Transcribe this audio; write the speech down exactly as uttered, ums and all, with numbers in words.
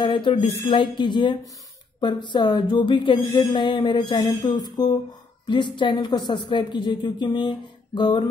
रहा है तो डिसलाइक कीजिए, पर जो भी कैंडिडेट नए हैं मेरे चैनल पे उसको प्लीज़ चैनल को सब्सक्राइब कीजिए, क्योंकि मैं गवर्नमेंट।